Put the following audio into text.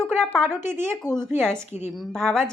টুকরা পাউরুটি দিয়ে কুলফি আইসক্রিম, ভাবা।